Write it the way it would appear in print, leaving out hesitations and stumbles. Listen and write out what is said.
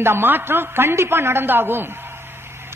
இந்த மாற்றம் கண்டிப்பா நடந்தாகும்.